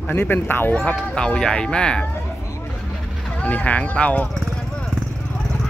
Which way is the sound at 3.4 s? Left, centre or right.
Centre.